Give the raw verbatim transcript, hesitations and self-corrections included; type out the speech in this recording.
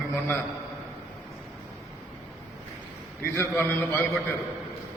మొన్న టీచర్ కాలనీలో పగలగొట్టారు.